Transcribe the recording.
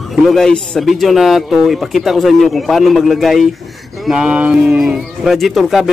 Hello guys, sa video na to ipakita ko sa inyo kung paano maglagay ng radiator cover.